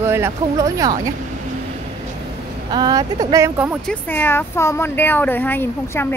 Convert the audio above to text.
Là không lỗi nhỏ nhé. Tiếp tục đây em có một chiếc xe Ford Mondeo đời 2000.